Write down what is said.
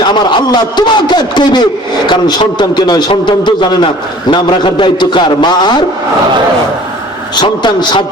আমার আল্লাহ তোমাকে আটকাইবে। কারণ সন্তানকে নয়, সন্তান তো জানে না নাম রাখার দায়িত্ব কার, মা আর সন্তান। 7।